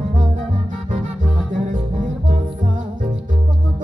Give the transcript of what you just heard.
Para, eres muy hermosa, con tu.